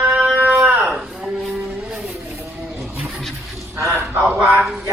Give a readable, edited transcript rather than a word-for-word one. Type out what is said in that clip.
ตะวัน